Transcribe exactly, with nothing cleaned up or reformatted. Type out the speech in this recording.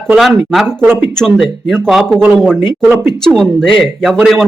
కులాన్ని, నాకు కుల పిచ్చి ఉంది, నేను కాపు కులం వాడిని, కుల పిచ్చి ఉంది, ఎవరేమను.